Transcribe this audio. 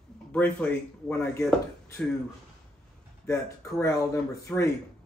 Briefly, when I get to that chorale number 3.